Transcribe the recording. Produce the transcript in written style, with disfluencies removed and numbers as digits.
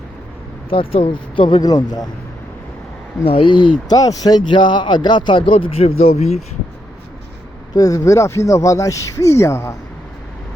Tak to wygląda. No i ta sędzia Agata Gott-Grzywdowicz to jest wyrafinowana świnia.